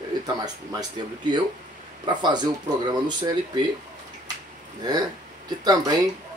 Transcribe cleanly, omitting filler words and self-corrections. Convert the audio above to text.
Ele está mais tempo do que eu, para fazer o programa no CLP, né? Que também.